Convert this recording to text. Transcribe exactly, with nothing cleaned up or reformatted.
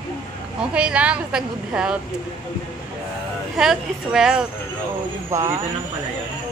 Okay lang, basta good health. Yes. Health is wealth. Oh, diba? Dito lang pala yun.